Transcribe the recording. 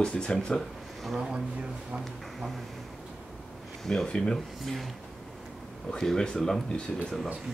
Is this hamster? Around 1 year, one. Male or female? Male. Okay, where's the lump? You said there's a lump.